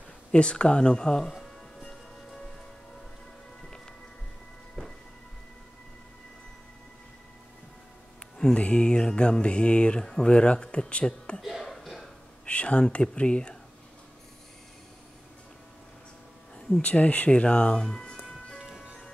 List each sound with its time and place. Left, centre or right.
0.3 s speech: left; by 1.9 s centre
4.8 s music: centre
8.5 s speech: left
11.4 s music: centre
12.4 s speech: left
16.8 s speech: left; by 18.6 s centre